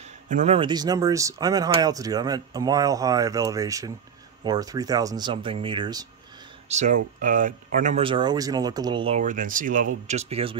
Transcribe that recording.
And remember, these numbers, I'm at high altitude. I'm at a mile high of elevation, or 3,000 something meters. So our numbers are always going to look a little lower than sea level just because we